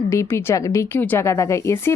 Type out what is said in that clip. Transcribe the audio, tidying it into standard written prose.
D P ಜಾಗ, D Q ಜಾಗದಾಗ A C.